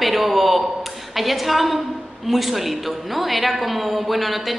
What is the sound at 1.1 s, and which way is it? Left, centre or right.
A man's voice, centre.